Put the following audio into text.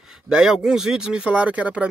Daí alguns vídeos me falaram que era para